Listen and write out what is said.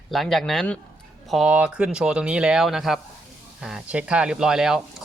หลังจากนั้นพอขึ้นโชว์ตรงนี้แล้วนะครับเช็คค่าเรียบร้อยแล้ว